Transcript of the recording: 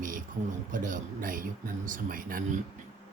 มีของหลวงพ่อเดิมในยุคนั้นสมัยนั้น